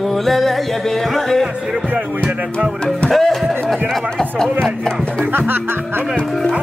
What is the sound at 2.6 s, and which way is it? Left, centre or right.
Music, centre.